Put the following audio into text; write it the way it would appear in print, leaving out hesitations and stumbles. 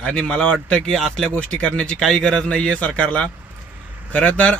आणि मला वाटतं की असल्या गोष्टी करण्याची काही गरज नाही आहे सरकारला खरं तर.